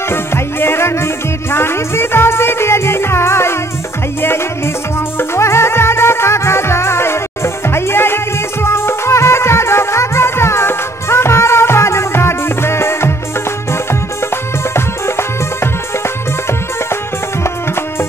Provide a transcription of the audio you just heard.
आइए रंडी जिठानी सीधा सीधी लाई, आइए इकली सुआऊं मोहे जाडो काका जाए, आइए इकली सुआऊं मोहे जाडो काका जाए, हमारा बालम गाड़ी पे।